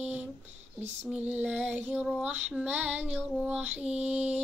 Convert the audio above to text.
بسم الله الرحمن الرحيم.